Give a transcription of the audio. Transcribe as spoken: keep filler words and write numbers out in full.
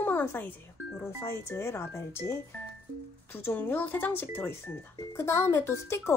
조그만한 사이즈예요. 이런 사이즈의 라벨지 두 종류 세 장씩 들어있습니다. 그 다음에 또 스티커.